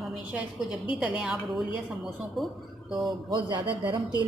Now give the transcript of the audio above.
हमेशा इसको जब भी तलें आप रोल या समोसों को तो बहुत ज़्यादा गर्म तेल।